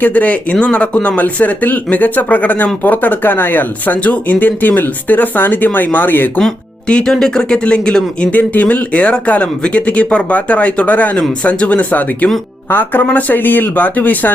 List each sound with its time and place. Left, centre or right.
0.0 s speech: left
6.8 s speech: centre
8.3 s speech: left